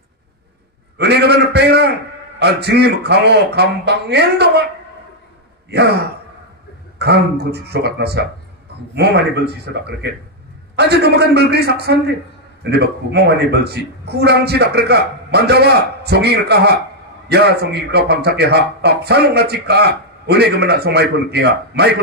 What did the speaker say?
Uni gimin ripengrang, an·chingni mikkango kam bang·en donga. Ia kamko chu·sokatnasa, ku·mongani bilsisa dakgrikgen. An·ching gimikan bilgri saksande. Indiba ku·mongani bilsi, ku·rangchi dakgrika, man·jawa, songe rikaha. Ia songe rika pangchakeha, apsan ong·na chika. Uni gimin na·song maiko nikenga, maiko.